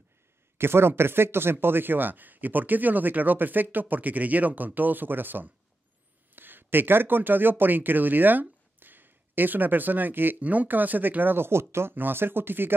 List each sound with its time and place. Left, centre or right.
0.6 s speech: right
10.4 s speech: right